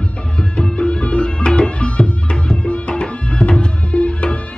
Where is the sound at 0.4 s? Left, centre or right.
Left.